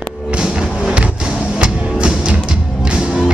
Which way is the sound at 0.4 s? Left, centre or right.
Right.